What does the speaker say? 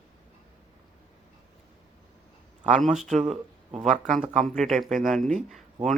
Almost work అంతా complete అయిపోయిందండి. Only.